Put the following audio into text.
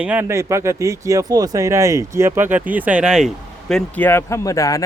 งานได้ปกติเกียร์ four ใส่ได้เกียร์ปกติใส่ได้เป็นเกียร์ธรรมดา